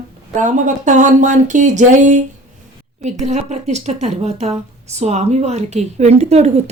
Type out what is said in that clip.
రామభక్త హనుమాన్ కి జై. విగ్రహ ప్రతిష్ఠ తర్వాత స్వామివారికి వెండి తొడుగుతో.